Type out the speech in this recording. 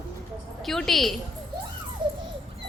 Cutie.